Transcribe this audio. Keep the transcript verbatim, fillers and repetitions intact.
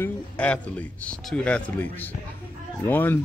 Two athletes, two athletes. One.